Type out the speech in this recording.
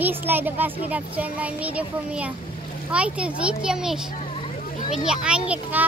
Peace Leute, was wieder zu einem neuen Video von mir. Heute seht ihr mich. Ich bin hier eingegraben.